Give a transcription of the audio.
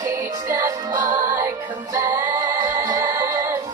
Caged at my command.